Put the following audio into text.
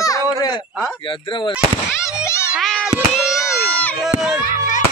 ಎದ್ರ.